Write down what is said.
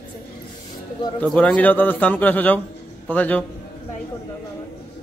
তো গৌরাঙ্গি যাও, তাদের স্নান করে আসো, যাও তাদের যাও। বাই করে দাও বাবা।